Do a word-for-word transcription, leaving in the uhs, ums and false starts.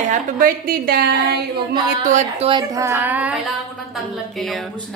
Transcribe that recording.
Happy birthday, Day! Huwag mong ituwad-tuwad, ha? Kailangan ko ng tanglad kaya naubos na.